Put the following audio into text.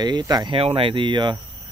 Cái trại heo này thì